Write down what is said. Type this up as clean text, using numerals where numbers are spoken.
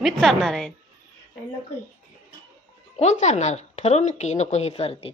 मीच चारणार आहे. नको. कोण चारणार ठरव नक्की. नको हे चारते.